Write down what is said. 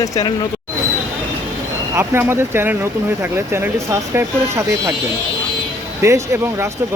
Channel নতুন, আপনি আমাদের চ্যানেল নতুন হয়ে থাকলে চ্যানেলটি সাবস্ক্রাইব করে সাথেই থাকবেন। দেশ এবং রাষ্ট্র।